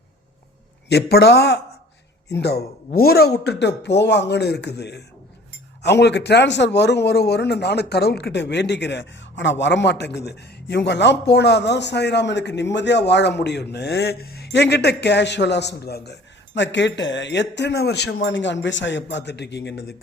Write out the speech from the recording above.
எப்படா இந்த ஊரை விட்டுட்டு போவாங்கன்னு இருக்குது. அவங்களுக்கு டிரான்ஸ்ஃபர் வரும் வரும் வரும்னு நானும் கடவுள்கிட்ட வேண்டிக்கிறேன். ஆனால் வரமாட்டேங்குது. இவங்கெல்லாம் போனால் தான் சாய்ராம் எனக்கு நிம்மதியாக வாழ முடியும்னு என்கிட்ட கேஷுவலாக சொல்கிறாங்க. நான் கேட்டேன், எத்தனை வருஷமாக நீங்கள் அன்பே சாயை பார்த்துட்டு இருக்கீங்கன்னதுக்கு.